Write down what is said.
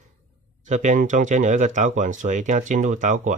这边中间有一个导管，水一定要进入导管。